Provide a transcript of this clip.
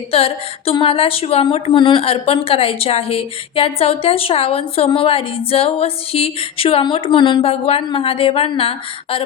तर तुम्हाला शिवामूठ म्हणून अर्पण करायचे आहे. या चौथ्या श्रावण सोमवारी जवस ही शिवामूठ म्हणून भगवान महादेवांना.